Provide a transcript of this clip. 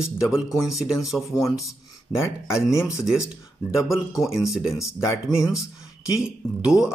Double coincidence of wants, that as name suggest double coincidence, that means कि दो